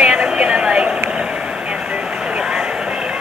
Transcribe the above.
Brianna's gonna like answer. She'll get mad at me.